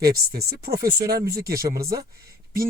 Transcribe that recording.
Web sitesi. Profesyonel müzik yaşamınıza.